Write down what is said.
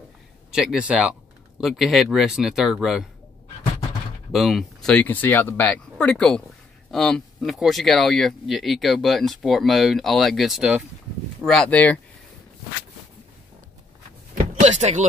Check this out. Look at the headrest in the third row. Boom. So you can see out the back. Pretty cool. And of course you got all your eco button, sport mode, all that good stuff right there. Let's take a look.